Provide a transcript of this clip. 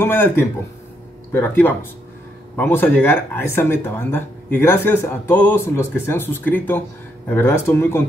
No me da el tiempo, pero aquí vamos. Vamos a llegar a esa meta, banda. Y gracias a todos los que se han suscrito. La verdad estoy muy contento.